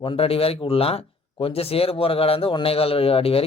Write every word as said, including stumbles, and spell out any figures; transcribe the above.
ஒன்றரை அடி வரைக்கும் விடலாம். கொஞ்சம் சேறு போகிற காடாக இருந்தால் ஒன்றே கால் அடி வரைக்கும்.